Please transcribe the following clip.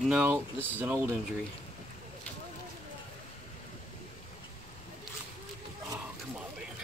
No, this is an old injury. Oh, come on, man.